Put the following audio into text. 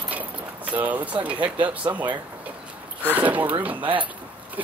So it looks like we hecked up somewhere. Supposed to have more room than that.